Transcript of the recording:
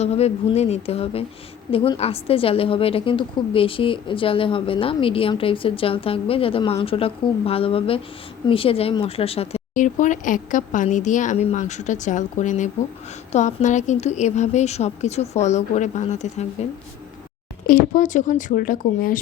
ভালোভাবে ভুনে নিতে হবে। দেখুন আস্তে জালে হবে, এটা কিন্তু খুব বেশি জালে হবে না, মিডিয়াম টাইপসের জাল থাকবে, যাতে মাংসটা খুব ভালোভাবে মিশে যায় মশলার সাথে। এরপর 1 কাপ পানি দিয়ে আমি মাংসটা জাল করে নেব। তো আপনারা কিন্তু এভাবেই সব কিছু ফলো করে বানাতে থাকবেন। এরপর যখন ঝোলটা কমে আসবে।